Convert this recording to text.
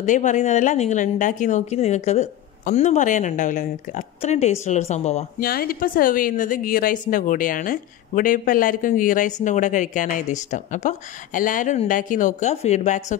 വെറുതെ പറയുന്നതല്ല, നിങ്ങൾ ഉണ്ടാക്കി നോക്കിയിട്ട് നിങ്ങൾക്കത് ഒന്നും പറയാനുണ്ടാവില്ല. നിങ്ങൾക്ക് അത്രയും ടേസ്റ്റുള്ളൊരു സംഭവമാണ്. ഞാനിതിപ്പോൾ സെർവ് ചെയ്യുന്നത് ഗീ റൈസിന്റെ കൂടെയാണ്. ഇവിടെ ഇപ്പോൾ എല്ലാവർക്കും ഗീ റൈസിന്റെ കൂടെ കഴിക്കാനായത് ഇഷ്ടം. അപ്പോൾ എല്ലാവരും ഉണ്ടാക്കി നോക്കുക, ഫീഡ്ബാക്സ്.